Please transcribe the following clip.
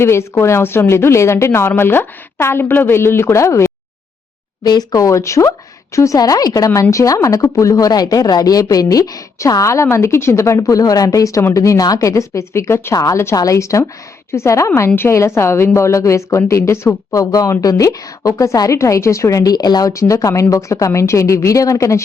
వేసుకోని అవసరం లేదు, లేదంటే నార్మల్గా తాలింపులో వెల్లుల్లి కూడా వేసుకోవచ్చు. చూసారా, ఇక్కడ మంచిగా మనకు పులిహోర అయితే రెడీ అయిపోయింది. చాలా మందికి చింతపండు పులిహోర అంటే ఇష్టం ఉంటుంది. నాకైతే స్పెసిఫిక్గా చాలా చాలా ఇష్టం. చూసారా, మంచిగా ఇలా సర్వింగ్ బౌల్లోకి వేసుకొని తింటే సూపర్గా ఉంటుంది. ఒక్కసారి ట్రై చేసి చూడండి. ఎలా వచ్చిందో కమెంట్ బాక్స్లో కమెంట్ చేయండి. వీడియో కనుక